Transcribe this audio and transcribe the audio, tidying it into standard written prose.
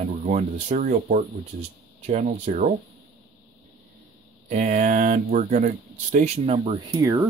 And we're going to the serial port, which is channel 0. And we're going to station number here.